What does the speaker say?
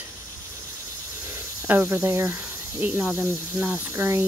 Over there eating all them nice greens.